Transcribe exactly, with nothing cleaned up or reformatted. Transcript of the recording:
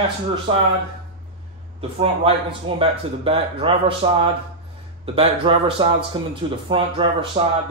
Passenger side. The front right one's going back to the back driver side. The back driver side's coming to the front driver side.